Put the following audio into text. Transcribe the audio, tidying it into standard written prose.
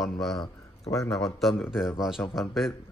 Và các bác nào quan tâm thì có thể vào trong fanpage.